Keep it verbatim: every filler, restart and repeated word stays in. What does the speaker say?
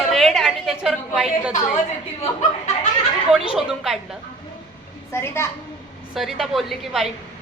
Red आणि त्याच्यावर white गजरे. कोणी शोधून काढलं? सरिता. सरिता बोलली की व्हाईट.